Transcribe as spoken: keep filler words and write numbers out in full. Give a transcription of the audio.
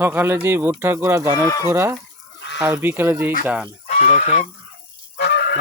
সকালে যে ভুট্টার গোড়া, ধানের খোড়া, আর বিকালে যেই ধান দেখেন।